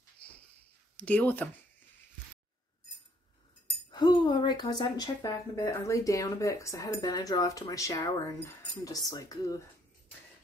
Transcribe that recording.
Deal with them. Oh, all right, guys, I haven't checked back in a bit. I laid down a bit because I had a Benadryl after my shower, and I'm just like, ugh.